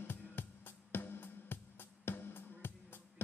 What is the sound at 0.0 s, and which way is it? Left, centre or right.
Music, left.